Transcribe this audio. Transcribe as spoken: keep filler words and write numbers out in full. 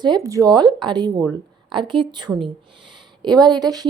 স্রেফ জল আর এই ওল, আর কিচ্ছু নেই। এবার এটা।